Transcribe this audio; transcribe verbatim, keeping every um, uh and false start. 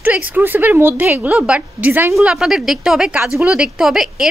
একটু এক্সক্লুসিভের মধ্যে এগুলো, বাট ডিজাইনগুলো আপনাদের দেখতে হবে, কাজগুলো দেখতে হবে।